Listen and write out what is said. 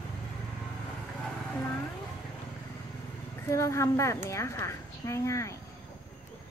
ล้าง คือเราทำแบบนี้ค่ะ ง่ายๆ